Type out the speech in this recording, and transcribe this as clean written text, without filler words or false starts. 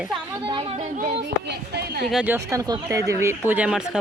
ಈಗ ದೇವಸ್ಥಾನಕ್ಕೆ ಹೋಗ್ತಾ ಇದ್ದೀವಿ ಪೂಜೆ ಮಾಡಿಸ್ಕೊ.